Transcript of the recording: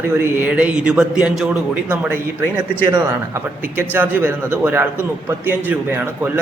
ഒരു 7:25 കൂടി നമ്മുടെ ഈ ട്രെയിൻ എത്തിച്ചേരുന്നതാണ്. അപ്പോൾ ടിക്കറ്റ് ചാർജ് വരുന്നത് ഒരാൾക്ക് 35 രൂപയാണ്. കൊല്ലം.